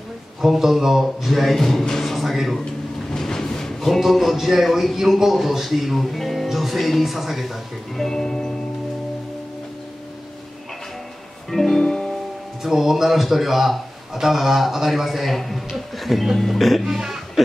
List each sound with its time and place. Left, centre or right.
0.4 s speech: centre
3.1 s a sound: centre
4.5 s speech: centre
11.5 s music: centre
11.8 s music: centre
12.6 s speech: centre